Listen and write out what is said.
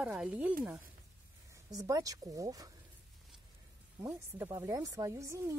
Параллельно с бочков мы добавляем свою земельку.